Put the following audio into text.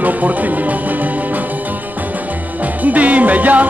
Por ti. Dime ya.